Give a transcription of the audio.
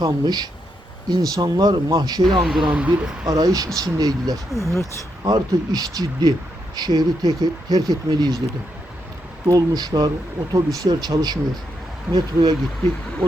Tıkanmış, insanlar mahşeri andıran bir arayış içindeydiler. Evet. Artık iş ciddi, şehri terk etmeliyiz dedim. Dolmuşlar, otobüsler çalışmıyor. Metroya gittik, o